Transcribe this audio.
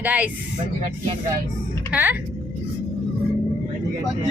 Guys. ಹಾ.